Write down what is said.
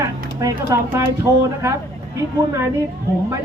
เตะกระสอบทรายโชว์นะครับ ที่พูดมานี่ผมไม่